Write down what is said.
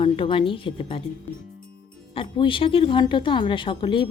ঘন্ট বানিয়ে খেতে পারেন। আর পুঁই শাকের ঘন্ট তো আমরা সকলেই।